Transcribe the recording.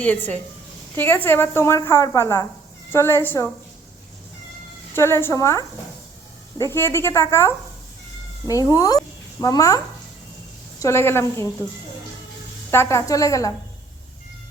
দিয়েছে। ঠিক আছে, এবার তোমার খাওয়ার পালা। চলে এসো, চলে এসো মা, দেখি এদিকে তাকাও। মেহু মামা, চলে গেলাম কিন্তু, টাটা, চলে গেলাম।